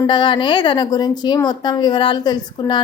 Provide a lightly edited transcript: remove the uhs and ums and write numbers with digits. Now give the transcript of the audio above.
ఉండగానే తన గురించి మొత్తం వివరాలు తెలుసుకున్నాను.